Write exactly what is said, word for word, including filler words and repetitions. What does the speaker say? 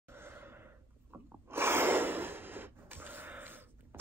(no speech)